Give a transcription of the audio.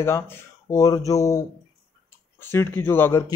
और जो सीट की जो अगर।